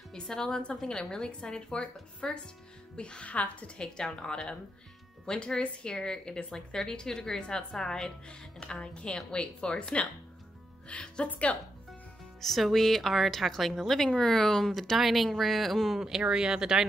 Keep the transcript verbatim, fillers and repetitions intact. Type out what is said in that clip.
We settled on something and I'm really excited for it, but first we have to take down autumn. Winter is here. It is like thirty-two degrees outside and I can't wait for snow. Let's go. So we are tackling the living room, the dining room area, the dining